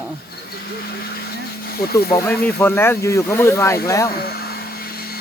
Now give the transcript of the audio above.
อุตุบอกไม่มีฝนแล้ว อยู่ๆก็มืดมาอีกแล้ว